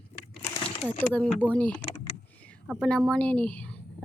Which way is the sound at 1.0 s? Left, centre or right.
Centre.